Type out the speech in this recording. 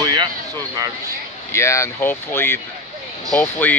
Yeah, so nice. Yeah, and hopefully.